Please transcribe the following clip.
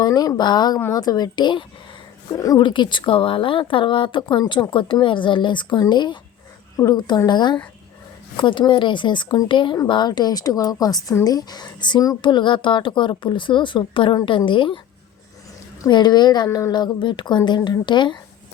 బాగా మూత పెట్టి ఉడికించుకోవాలా. తర్వాత కొంచెం కొత్తిమీర చల్లేసుకోండి. ఉడుకుతుండగా కొత్తిమీర వేసేసుకుంటే బాగా టేస్ట్ కూడా వస్తుంది. సింపుల్గా తోటకూర పులుసు సూపర్ ఉంటుంది. వేడి వేడి అన్నంలోకి పెట్టుకొని తింటుంటే.